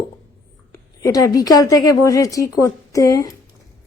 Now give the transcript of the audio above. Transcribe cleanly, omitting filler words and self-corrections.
এটা বিকাল থেকে বসেছি করতে।